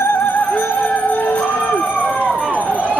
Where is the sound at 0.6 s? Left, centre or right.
Left.